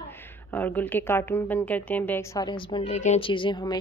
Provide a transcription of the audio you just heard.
और गुल के कार्टून बंद करते हैं, बैग सारे हस्बैंड ले गए हैं, चीज़ें हमें।